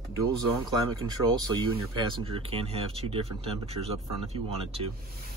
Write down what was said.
Dual zone climate control, so you and your passenger can have two different temperatures up front if you wanted to.